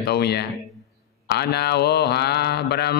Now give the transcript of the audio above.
သုံးရပ်။ Anavohā paramaṃ